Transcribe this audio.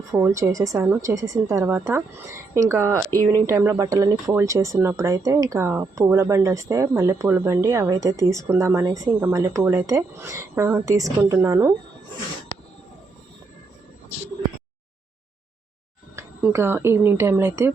Fold చేసేసాను. చేసేసిన తర్వాత ఇంకా ఈవినింగ్ టైంలో బట్టలన్నీ ఫోల్డ్ చేస్తున్నప్పుడు అయితే ఇంకా పువ్వుల బండి వస్తే మల్లె పూల బండి అవైతే తీసుకుందాం అనేసి ఇంకా మల్లె పువ్వులు అయితే తీసుకుంటున్నాను. ఇంకా ఈవినింగ్ టైంలో అయితే.